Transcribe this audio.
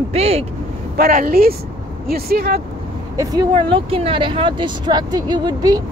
Big, but at least you see how if you were looking at it, how distracted you would be.